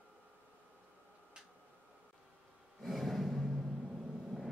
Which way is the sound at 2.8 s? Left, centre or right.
Centre.